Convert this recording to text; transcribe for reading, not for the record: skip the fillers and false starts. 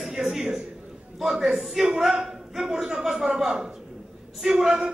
Ηγεσίες, τότε σίγουρα δεν μπορείς να πας παραπάνω. Σίγουρα δεν.